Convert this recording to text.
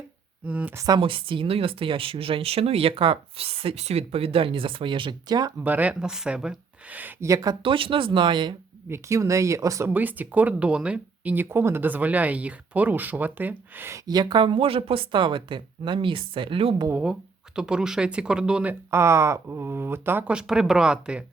Самостійною настоящою жінкою, яка всю відповідальність за своє життя бере на себе, яка точно знає, які в неї особисті кордони, і нікому не дозволяє їх порушувати, яка може поставити на місце любого, хто порушує ці кордони, а також прибрати.